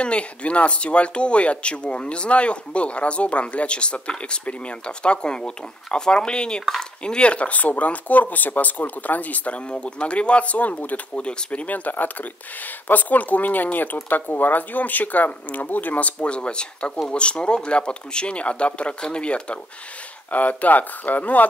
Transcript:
12-вольтовый, от чего он не знаю, был разобран для чистоты эксперимента. В таком вот он оформлении. Инвертор собран в корпусе, поскольку транзисторы могут нагреваться, он будет в ходе эксперимента открыт. Поскольку у меня нет вот такого разъемчика, будем использовать такой вот шнурок для подключения адаптера к инвертору. Так, ну.